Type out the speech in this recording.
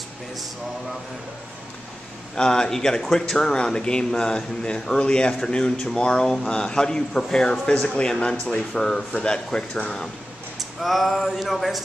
Base all around there. You got a quick turnaround, a game in the early afternoon tomorrow. How do you prepare physically and mentally for that quick turnaround? Basically.